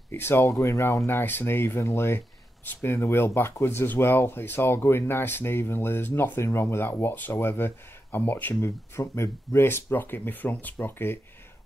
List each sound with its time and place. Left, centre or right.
0.1 s speech: left
0.6 s speech: left
8.5 s speech: left